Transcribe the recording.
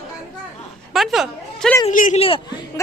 500 चलेगा, चलेगा, चलेगा।